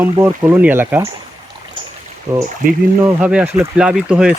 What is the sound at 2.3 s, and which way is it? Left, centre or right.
Speech, centre.